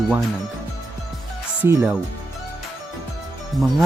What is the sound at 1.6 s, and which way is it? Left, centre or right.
Speech, centre.